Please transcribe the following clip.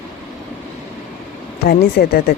தண்ணி சேர்த்ததுக்கு.